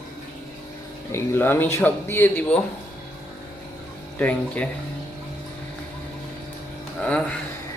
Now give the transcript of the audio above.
এগুলো আমি সব দিয়ে দিব ট্যাঙ্কে।